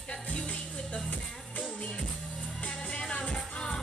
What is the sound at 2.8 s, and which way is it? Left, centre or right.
Music, left.